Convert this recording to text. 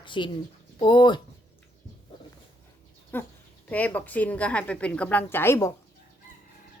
ซิน โอ้ย แพ้บักซินก็ให้ไปเป็นกำลังใจบอก